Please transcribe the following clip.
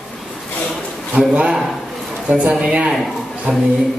เอาเป็นว่าสั้นๆง่ายๆคำนี้